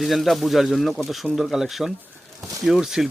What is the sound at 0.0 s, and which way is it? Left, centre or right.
Speech, centre.